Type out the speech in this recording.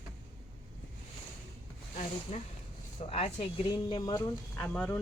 આ રીતના. તો આ છે ગ્રીન ને મરૂન. આ મરૂન.